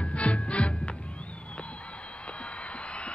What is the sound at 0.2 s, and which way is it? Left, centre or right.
Music, left.